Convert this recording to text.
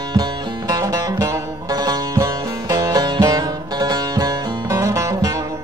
(no speech)